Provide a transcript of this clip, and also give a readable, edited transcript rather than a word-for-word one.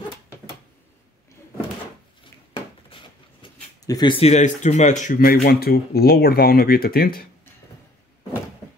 If you see that it's too much, you may want to lower down a bit the tint.